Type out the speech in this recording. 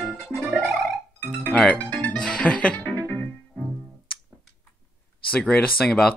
Alright. It's the greatest thing about